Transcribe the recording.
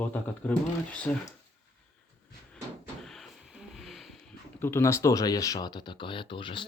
Вот так открывать все. Тут у нас тоже є шата такая тоже.